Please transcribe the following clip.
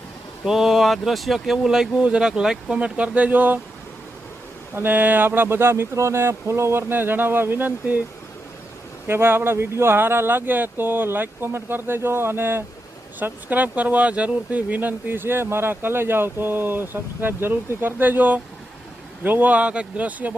તો આ દ્રશ્ય કેવું લાગ્યું જરાક લાઈક કોમેન્ટ કરી દેજો અને આપણા બધા મિત્રોને, ફોલોવરને જણાવવા વિનંતી કે ભાઈ, આપણા વિડીયો સારા લાગે તો લાઈક કોમેન્ટ કરી દેજો અને સબસ્ક્રાઈબ કરવા જરૂરથી વિનંતી છે. મારા કલેજાઓ, તો સબસ્ક્રાઈબ જરૂરથી કરી દેજો. જોવો આ કંઈક દ્રશ્ય.